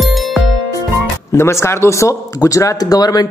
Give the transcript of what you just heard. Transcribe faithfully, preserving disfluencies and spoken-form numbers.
નમસ્કાર દોસ્તો, ગુજરાત ગવર્મેન્ટ.